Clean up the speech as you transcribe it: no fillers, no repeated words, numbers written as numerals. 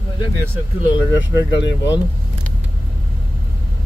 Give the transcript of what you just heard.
Egy egészen különleges reggelim van.